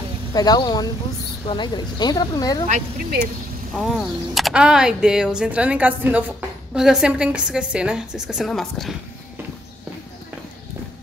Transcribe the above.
Pegar o ônibus lá na igreja. Entra primeiro. Vai tu primeiro. Oh. Ai, Deus. Entrando em casa de novo. Porque eu sempre tenho que esquecer, né? Você esquecendo a máscara.